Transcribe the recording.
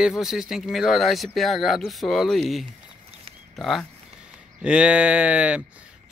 Vocês têm que melhorar esse pH do solo aí, tá?